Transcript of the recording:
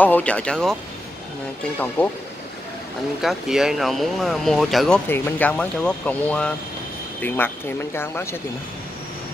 Có hỗ trợ trả góp trên toàn quốc. Anh các chị ơi nào muốn mua hỗ trợ góp thì Minh Khang bán trả góp, còn mua tiền mặt thì Minh Khang bán xe tiền mặt.